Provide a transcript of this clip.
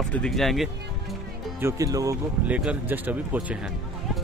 दिख जाएंगे जो कि लोगों को लेकर जस्ट अभी पहुंचे हैं।